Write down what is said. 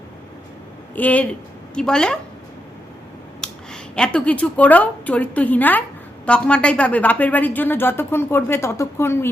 এর কি বলে, এত কিছু করেও চরিত্রহীনার তকমাটাই পাবে। বাপের বাড়ির জন্য যতক্ষণ করবে ততক্ষণ।